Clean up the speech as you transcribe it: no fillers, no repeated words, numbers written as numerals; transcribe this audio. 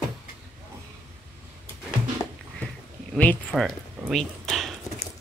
Wait.